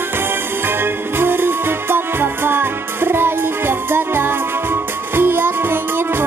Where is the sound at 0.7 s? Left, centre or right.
Right.